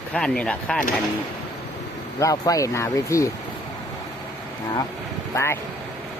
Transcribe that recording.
คานนี่แหละ คานอันราวไฟหน้าเวที เอาไป